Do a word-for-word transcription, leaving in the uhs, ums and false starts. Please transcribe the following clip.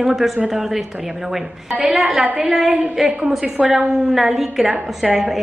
Tengo el peor sujetador de la historia, pero bueno. La tela, la tela es, es como si fuera una licra, o sea, es,